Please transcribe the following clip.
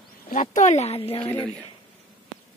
ரத்தம் இல்லை, அதுல. கீழே வை.